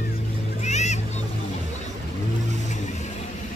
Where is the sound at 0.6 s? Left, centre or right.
Left.